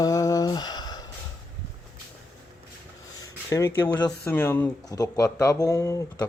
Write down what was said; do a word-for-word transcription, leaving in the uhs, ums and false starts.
재밌게 보셨으면 구독과 따봉 부탁.